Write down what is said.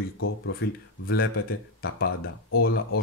Προφίλ. Βλέπετε τα πάντα, όλα.